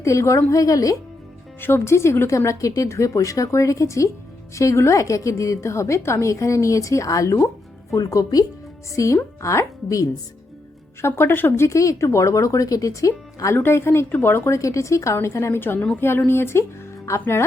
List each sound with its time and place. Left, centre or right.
0.0 s a woman's voice: left
0.5 s speech: left
1.6 s a woman's voice: left
2.3 s a woman's voice: left
9.4 s a woman's voice: left
11.0 s a woman's voice: left
13.6 s a woman's voice: left